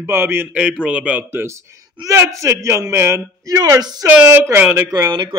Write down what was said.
Bobby and April about this. That's it, young man. You are so grounded, grounded, grounded.